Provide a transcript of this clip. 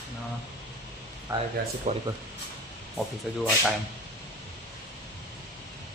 અને આ ગયા છે પર ઓફિસે. જો આ ટાઈમ.